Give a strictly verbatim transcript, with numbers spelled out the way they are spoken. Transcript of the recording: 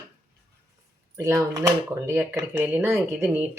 ఇలా ఉందనుకోండి, ఎక్కడికి వెళ్ళినా ఇంక ఇది నీట్.